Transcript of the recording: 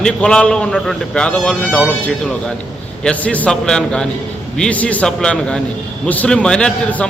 అన్ని కులాల్లో ఉన్నటువంటి పేదవాళ్ళని డెవలప్ చేయడంలో కానీ, SC sub plan కానీ, BC sub plan కానీ, ముస్లిం మైనార్టీలకు.